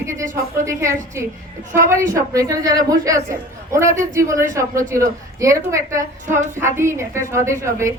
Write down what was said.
যে স্বপ্ন দেখে আসছি, সবারই স্বপ্ন, এখানে যারা বসে আছেন ওনাদের জীবনের স্বপ্ন ছিল যে এরকম একটা স্বাধীন একটা স্বদেশ হবে।